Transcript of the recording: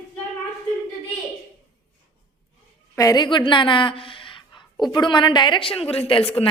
Very good నానా. ఇప్పుడు మనం డైరెక్షన్ గురించి తెలుసుకుందాం.